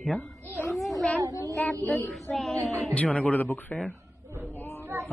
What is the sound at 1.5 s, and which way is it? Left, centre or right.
Speech, left.